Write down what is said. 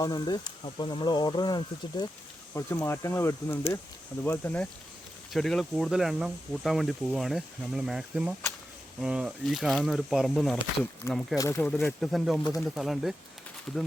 ആവുന്നുണ്ട്. അപ്പോൾ നമ്മൾ ഓർഡറിനനുസരിച്ചിട്ട് കുറച്ച് മാറ്റങ്ങൾ വരുത്തുന്നുണ്ട്. അതുപോലെ തന്നെ ചെടികൾ കൂടുതൽ എണ്ണം കൂട്ടാൻ വേണ്ടി പോവുകയാണ്. നമ്മൾ മാക്സിമം ഈ കാണുന്ന ഒരു പറമ്പ് നിറച്ചും നമുക്ക് ഏകദേശം ഇവിടെ ഒരു 8 സെൻറ്റ് 9 സെൻറ്റ് സ്ഥലമുണ്ട്. ഇത്.